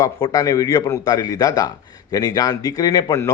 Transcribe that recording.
ફોટાને video પણ ઉતારી લીધા હતા, જેની જાણ દીકરીને પણ ન.